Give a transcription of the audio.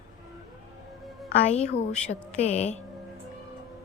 आई होऊ शकते.